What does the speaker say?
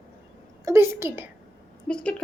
Biscuit. Biscuit.